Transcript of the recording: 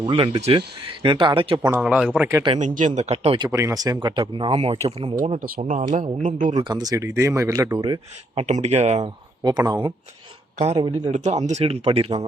உள்ளே இருந்துச்சு. என்கிட்ட அடைக்க போனாங்களா? அதுக்கப்புறம் கேட்டேன், என்ன இங்கே இந்த கட்டை வைக்க போகிறீங்களா, சேம் கட்டை அப்படின்னு. ஆமாம் வைக்க போகிறோம். நம்ம ஓனர்கிட்ட சொன்னால இன்னொரு டோர் இருக்குது அந்த சைடு, இதே மாதிரி வெள்ளை டோரு ஆட்டோமேட்டிக்காக ஓப்பன் ஆகும். காரை வெளியில் எடுத்து அந்த சைடு நிப்பாட்டியிருக்காங்க.